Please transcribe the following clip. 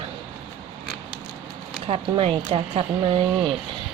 ขัดไม้จ้ะ ขัดไม้